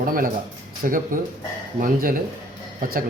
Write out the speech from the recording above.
குடமிளகாய் சிகப்பு, மஞ்சள், பச்சை.